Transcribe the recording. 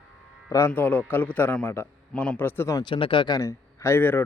ప్రాంతంలో కలుపుతారన్నమాట. మనం ప్రస్తుతం చిన్నకాకాని హైవే రోడ్.